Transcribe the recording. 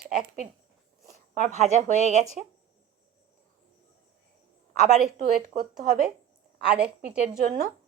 এক পিঠ আমার ভাজা হয়ে গেছে, আবার একটু ওয়েট করতে হবে আর এক পিঠের জন্য।